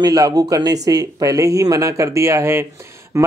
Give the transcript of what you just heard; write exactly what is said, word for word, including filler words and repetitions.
में लागू करने से पहले ही मना कर दिया है।